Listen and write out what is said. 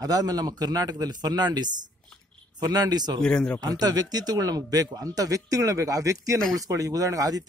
ಅದಾದ್ಮೇಲೆ ನಮ್ಮ ಕರ್ನಾಟಕದಲ್ಲಿ ಫರ್ನಾಂಡಿಸ್ ಅವರು, ಅಂತ ವ್ಯಕ್ತಿತ್ವಗಳು ನಮಗೆ ಬೇಕು, ಅಂತ ವ್ಯಕ್ತಿಗಳನ್ನ ಬೇಕು. ಆ ವ್ಯಕ್ತಿಯನ್ನು ಉಳಿಸ್ಕೊಳ್ಳಿ. ಉದಾಹರಣೆಗೆ ಆದಿತ್ಯ.